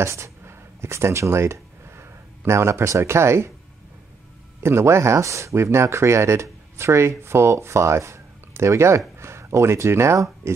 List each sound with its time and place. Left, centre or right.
0.0 s speech: right
4.6 s speech: right